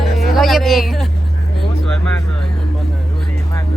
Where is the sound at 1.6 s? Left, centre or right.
Centre.